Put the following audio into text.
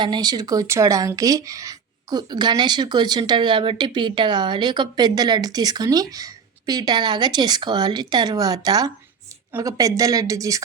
గణేశుడు కూర్చోవడానికి గణేశుడు కూర్చుంటాడు కాబట్టి పీట కావాలి. ఒక పెద్ద లడ్డు తీసుకొని పీటలాగా చేసుకోవాలి. తర్వాత ఒక పెద్ద లడ్డు తీసుకొని.